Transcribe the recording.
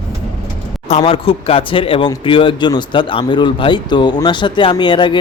আমার খুব কাছের এবং প্রিয় একজন উস্তাদ আমিরুল ভাই। তো ওনার সাথে আমি এর আগে